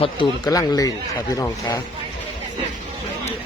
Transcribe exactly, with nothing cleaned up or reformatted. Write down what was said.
พอตูมกำลังเล่งค่ะพี่น้องคะ